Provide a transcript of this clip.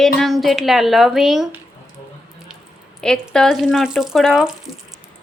નંગ જેટલા લવિંગ, એક તજનો ટુકડો.